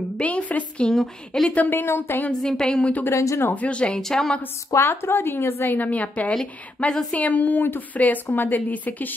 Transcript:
Bem fresquinho. Ele também não tem um desempenho muito grande não, viu, gente? É umas 4 horinhas aí na minha pele, mas assim, é muito fresco, uma delícia, que